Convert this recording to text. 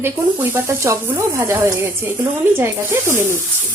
দেখুন পুঁই পাতার চপগুলো ভাজা হয়ে গেছে, এগুলো আমি জায়গাতে তুলে নিচ্ছি।